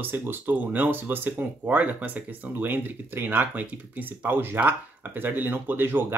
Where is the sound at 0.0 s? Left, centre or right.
Right.